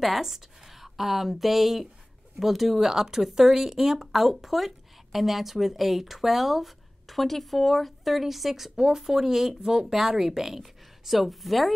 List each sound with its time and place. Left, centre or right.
0.0 s speech: centre
10.6 s speech: centre